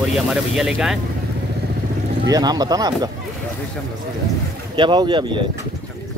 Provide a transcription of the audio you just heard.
और ये हमारे भैया लेके आए। भैया नाम बताना आपका। क्या भाव गया भैया?